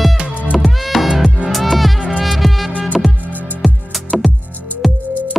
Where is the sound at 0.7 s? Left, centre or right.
Centre.